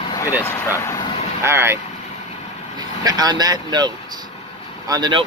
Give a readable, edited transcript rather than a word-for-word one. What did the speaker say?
Look at this truck. All right. On that note, on the note.